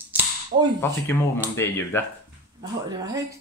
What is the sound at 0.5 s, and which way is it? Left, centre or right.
Speech, right.